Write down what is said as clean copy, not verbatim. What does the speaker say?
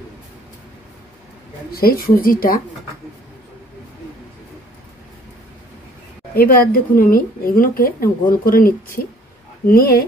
সেই সুজিটা। এবার দেখুন আমি এগুলোকে গোল করে নিচ্ছি, নিয়ে।